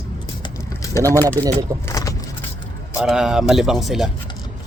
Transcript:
Yan ang muna binili ko. Para malibang sila.